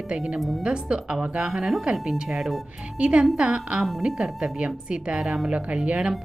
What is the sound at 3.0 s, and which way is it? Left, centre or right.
Speech, right.